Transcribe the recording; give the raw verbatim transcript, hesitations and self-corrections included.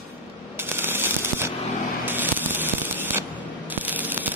(no speech)